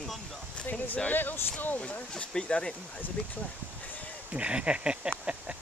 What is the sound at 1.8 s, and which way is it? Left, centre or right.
Speech, left.